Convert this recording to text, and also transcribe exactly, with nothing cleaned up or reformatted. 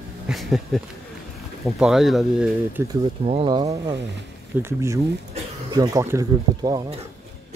Bon, pareil, il a des, quelques vêtements là, quelques bijoux, puis encore quelques pétoirs là.